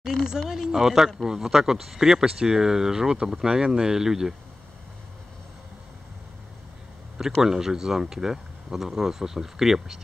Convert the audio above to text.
Организовали не А вот так вот в крепости живут обыкновенные люди. Прикольно жить в замке, да? Вот, смотри, в крепости.